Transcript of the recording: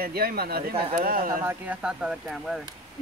Dios, mano, así me quedaba. Estamos aquí la estatua a ver qué me mueve.